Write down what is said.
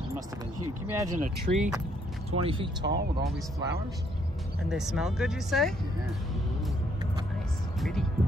It must have been huge. Can you imagine a tree 20 feet tall with all these flowers? And they smell good, you say? Yeah. Nice, pretty.